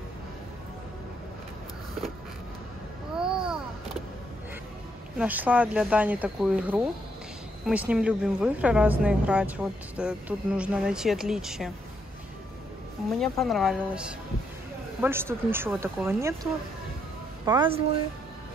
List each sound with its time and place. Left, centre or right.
3.2 s a sound: centre
5.1 s speech: centre
13.2 s speech: centre
17.5 s speech: centre